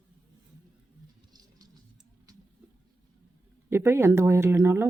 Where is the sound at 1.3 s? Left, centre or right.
Centre.